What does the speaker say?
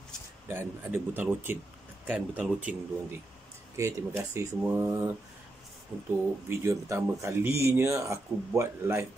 Dan ada butang loceng, tekan butang loceng tu nanti. Okey, terima kasih semua untuk video yang pertama kalinya aku buat live.